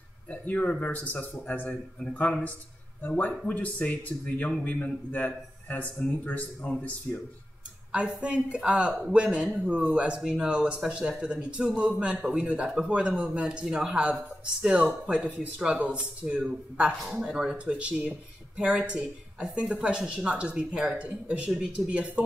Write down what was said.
You are very successful as an economist. What would you say to the young women that has an interest on this field? I think women who, as we know, especially after the Me Too movement, but we knew that before the movement, have still quite a few struggles to battle in order to achieve parity. I think the question should not just be parity. It should be to be a thorn.